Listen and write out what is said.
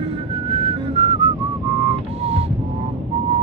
(no speech)